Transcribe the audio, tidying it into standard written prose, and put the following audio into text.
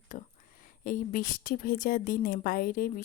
তো এই বৃষ্টি ভেজা দিনে বাইরে।